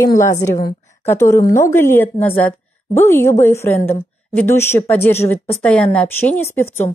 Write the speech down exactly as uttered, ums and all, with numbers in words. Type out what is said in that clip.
Лазаревым, который много лет назад был ее бойфрендом. Ведущая поддерживает постоянное общение с певцом.